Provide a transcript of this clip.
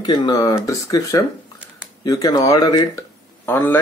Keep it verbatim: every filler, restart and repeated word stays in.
In uh, description. You can order it online.